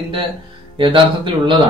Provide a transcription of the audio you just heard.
ഇതിന്റെ യഥാർത്ഥത്തിലുള്ളതാണ്.